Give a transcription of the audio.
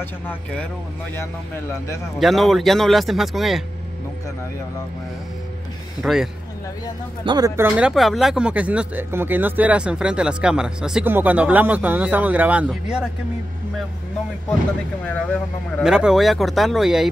Nada que ver, Hugo, no, ya no me la andé. Ya no hablaste más con ella. Nunca en la vida he hablado con ella. Roger. En la vida no, pero No, pero mira, pues hablar como que si no, como que no estuvieras enfrente de las cámaras. Así como cuando hablamos cuando no estamos grabando. Y viera que no me importa a mí que me grabé o no me grabé. Mira, pues voy a cortarlo y ahí.